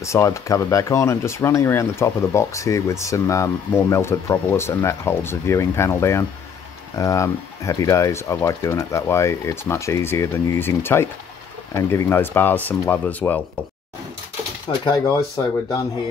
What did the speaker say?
The side cover back on, and just running around the top of the box here with some more melted propolis, and that holds the viewing panel down. Happy days. I like doing it that way. It's much easier than using tape, and giving those bars some love as well. Okay guys, so we're done here.